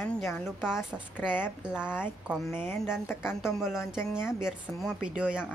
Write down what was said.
Jangan lupa subscribe, like, komen, dan tekan tombol loncengnya biar semua video yang